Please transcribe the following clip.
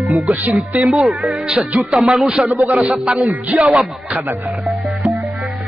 Muga sing timbul sejuta manusia nu boga rasa tanggung jawab ka nagara.